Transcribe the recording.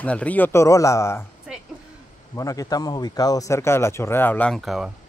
En el río Torola, ¿va? Sí. Bueno, aquí estamos ubicados cerca de la Chorrera Blanca, ¿va?